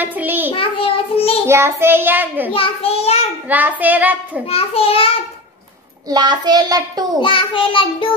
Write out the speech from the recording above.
मछली। मा से मछली। या से यज्ञ। या से यज्ञ। रा से रथ। रा से रथ। ला से लट्टू। ला से लड्डू।